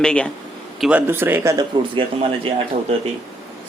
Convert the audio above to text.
घ्या किंवा दुसरं एखादं फ्रुट्स घ्या, तुम्हाला जे आठवतं ते.